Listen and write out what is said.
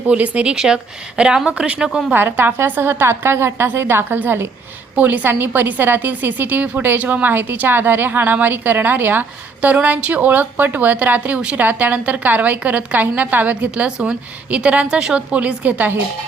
Police निरीक्षक रामकृष्ण कुंभार ताफ्यासह तात्काळ घटनास्थळी दाखल झाले. पोलिसांनी परिसरातील CCTV footage व माहितीच्या आधारे हाणामारी करणाऱ्या तरुणांची ओळख पटवत रात्री उशिरा त्यानंतर कारवाई करत काहींना ताब्यात घेतलं असून इतरांचा शोध पोलीस घेत आहेत.